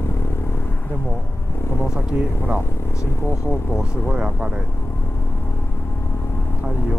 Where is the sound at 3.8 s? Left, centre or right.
Centre.